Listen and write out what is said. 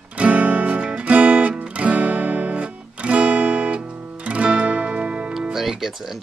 Then he gets into